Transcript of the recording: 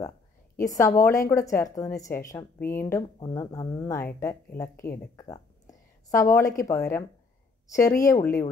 ഈ സവോളയും കൂടെ ചേർത്തതിന് ശേഷം വീണ്ടും ഒന്ന് നന്നായിട്ട് ഇളക്കിയെടുക്കുക. സവോളയ്ക്ക് പകരം ചെറിയ ഉള്ളി.